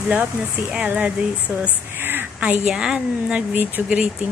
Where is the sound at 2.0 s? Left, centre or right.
Right.